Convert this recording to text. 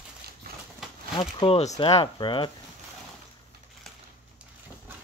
How cool is that, Brooke?